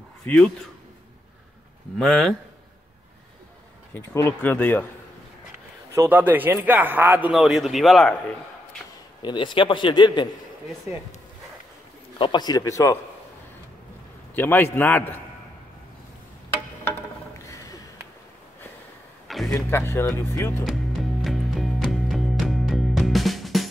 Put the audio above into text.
Filtro. Man. A gente colocando aí, ó. Soldado Eugênio agarrado na orelha do bicho. Vai lá. Esse aqui é a pastilha dele, Penny? Esse é. Olha a pastilha, pessoal. Não tinha mais nada. O Eugênio encaixando ali o filtro.